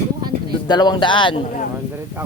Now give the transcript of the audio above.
200.